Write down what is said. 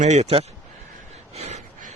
Yeter.